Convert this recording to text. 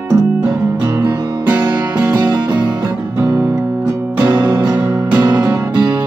(no speech)